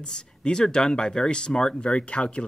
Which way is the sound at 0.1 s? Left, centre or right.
Centre.